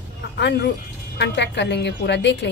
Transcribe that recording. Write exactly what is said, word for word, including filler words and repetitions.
अन unpack कर लेंगे, पूरा देख लेंगे।